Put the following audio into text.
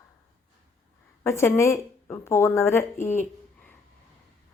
അപ്പോൾ ചെന്നൈ പോകുന്നവർ ഈ